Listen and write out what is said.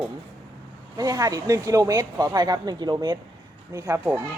ผม ไม่ใช่5ดิ1กิโลเมตรขออภัยครับ1กิโลเมตรนี่ครับผม